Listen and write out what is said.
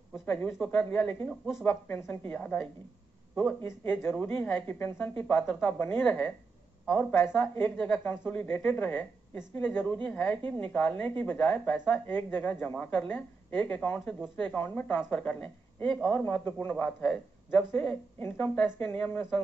उसका यूज तो कर लिया, लेकिन उस वक्त पेंशन की याद आएगी। तो ये जरूरी है कि पेंशन की पात्रता बनी रहे और पैसा एक जगह कंसोलिडेटेड रहे। इसके लिए जरूरी है कि निकालने की बजाय पैसा एक जगह जमा कर लें, एक अकाउंट से दूसरे अकाउंट में ट्रांसफर कर लें। एक और महत्वपूर्ण बात है, जब से इनकम टैक्स के नियम में